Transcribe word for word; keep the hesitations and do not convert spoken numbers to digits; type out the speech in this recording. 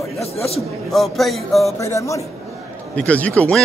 That's, that's who uh, pay uh, pay that money. Because you could win.